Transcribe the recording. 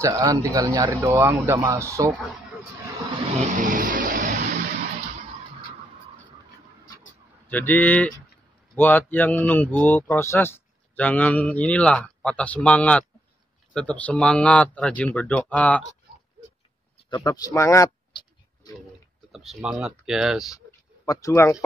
Kerjaan tinggal nyari doang udah masuk. Jadi buat yang nunggu proses jangan inilah patah semangat, tetap semangat, rajin berdoa, Tetap semangat. Tetap semangat guys. Pejuang.